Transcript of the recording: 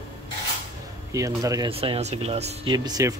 ये अंदर का हिस्सा, यहाँ से ग्लास, ये भी सेफ्टी।